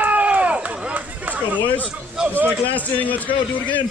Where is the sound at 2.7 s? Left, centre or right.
Left.